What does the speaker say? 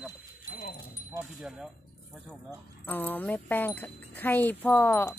พ่อพี่เดือนแล้วพ่อโชคแล้ว อ๋อแม่แป้งให้พ่อ